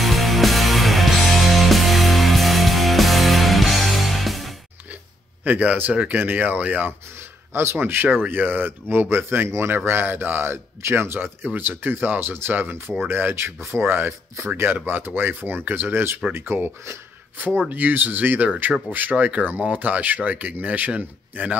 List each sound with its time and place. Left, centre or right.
0.0 s music: centre
5.4 s speech: right
7.5 s speech: right